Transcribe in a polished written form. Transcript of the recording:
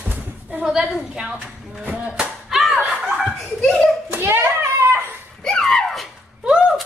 Well, that doesn't count. Yeah! Woo!